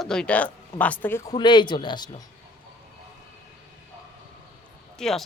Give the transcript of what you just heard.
দইটা বাস থেকে খুলেই চলে আসলো। কি।